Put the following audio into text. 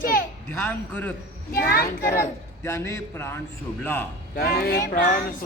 ध्यान करत ध्यान करत त्याने प्राण सोडला. त्याने प्राण.